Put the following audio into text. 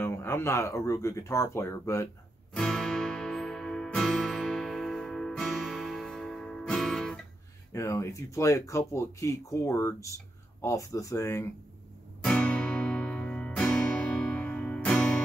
I'm not a real good guitar player, but you know, if you play a couple of key chords off the thing,